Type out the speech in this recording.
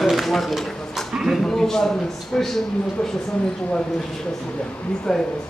Ну ладно, спишемо на те, що самий поважний суддя. Вітаю вас.